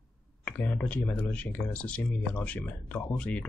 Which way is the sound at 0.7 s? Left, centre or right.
Left.